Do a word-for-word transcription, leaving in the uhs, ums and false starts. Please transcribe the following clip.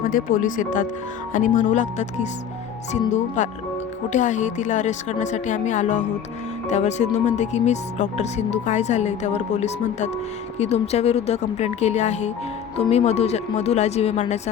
मध्ये पोलीस येतात आणि म्हणू लागतात की सिंधू पा कुठे आहे, तिला अरेस्ट करण्यासाठी आम्ही आलो आहोत. त्यावर सिंधू म्हणते की मीच डॉक्टर सिंधू, काय झालं आहे? त्यावर पोलीस म्हणतात की तुमच्याविरुद्ध कंप्लेंट केली आहे, तुम्ही मधु मधुला जीवे मारण्याचा.